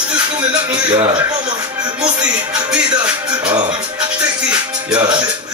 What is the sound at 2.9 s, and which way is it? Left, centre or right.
Speech, centre.